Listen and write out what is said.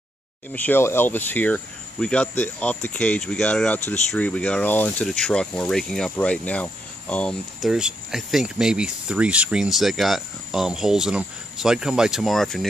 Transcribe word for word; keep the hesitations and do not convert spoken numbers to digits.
Hey Michelle, Elvis here. We got the off the cage, we got it out to the street, we got it all into the truck, and we're raking up right now. Um, there's, I think, maybe three screens that got um, holes in them. So I'd come by tomorrow afternoon.